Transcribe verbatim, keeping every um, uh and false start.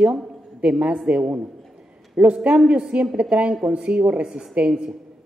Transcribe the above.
De más de uno. Los cambios siempre traen consigo resistencia.